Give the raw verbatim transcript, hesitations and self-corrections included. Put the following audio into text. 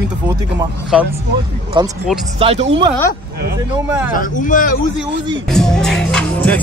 Mit der Foto gemacht. Ganz, ganz kurz. Seid ihr um, hä? Wir sind um. Seid um, Uzi, Uzi.